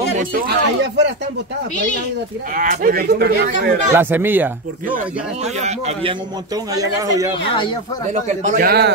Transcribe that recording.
Ahí afuera están botadas, por ahí han ido a tirar. Ah, pues ahí están afuera. La semilla. Porque no, ya habían un montón allá abajo ya. Ah, allá afuera. De lo que el palo ya.